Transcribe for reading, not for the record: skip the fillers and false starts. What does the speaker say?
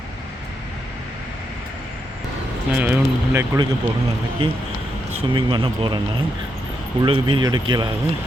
நாங்கள் குளிக்க போகிறோம். நாளைக்கு ஸ்விம்மிங் பண்ண போகிறோம். நான் உள்ளுக்கு வீடியோ எடுக்க இயலாது.